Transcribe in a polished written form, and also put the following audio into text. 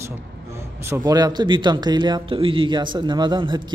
Misol boryapti, butan qiyilyapti, uyni egasi nimadan hid.